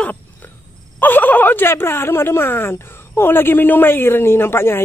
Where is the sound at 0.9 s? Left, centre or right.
Left.